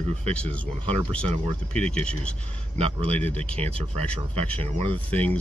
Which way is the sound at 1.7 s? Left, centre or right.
Centre.